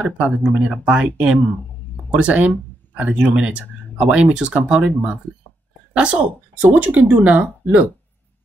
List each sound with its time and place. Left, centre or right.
0.0 s speech: right